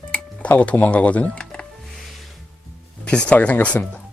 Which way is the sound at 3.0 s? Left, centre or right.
Left.